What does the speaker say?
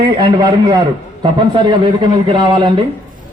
And Varun గారు తప్పనిసరిగా వేదిక మీదకి రావాలండి.